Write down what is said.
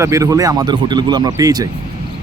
বের হলে আমাদের হোটেলগুলো আমরা পেয়ে যাই।